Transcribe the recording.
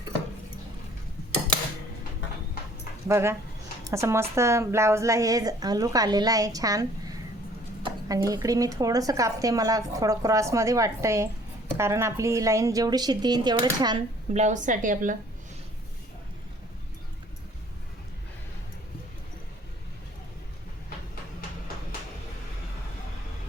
बघा, असं मस्त ब्लाऊजला हे लुक आलेला आहे छान. आणि इकडे मी थोडंसं कापते, मला थोडं क्रॉसमध्ये वाटतं आहे, कारण आपली लाईन जेवढी सिद्धी येईल तेवढं छान ब्लाऊजसाठी आपलं.